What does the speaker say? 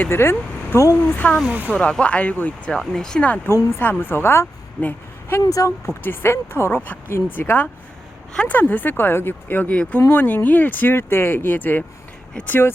들은 동사무소라고 알고 있죠. 네, 신안 동사무소가 네, 행정복지센터로 바뀐 지가 한참 됐을 거예요. 여기 굿모닝 힐 지을 때 이게 이제 지어.